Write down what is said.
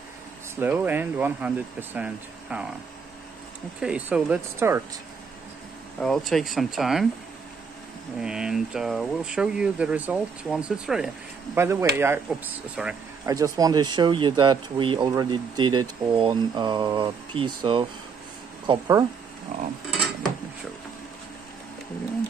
Slow and 100% power. Okay, so let's start. I'll take some time and we'll show you the result once it's ready. By the way, I just want to show you that we already did it on a piece of copper. Let me show you.